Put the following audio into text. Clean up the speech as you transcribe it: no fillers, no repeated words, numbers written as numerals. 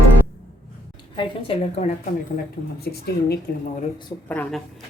Hi friends, எல்லாருக்கும் வணக்கம். Welcome back to Mom 60. இன்றைக்கி நம்ம ஒரு சூப்பரான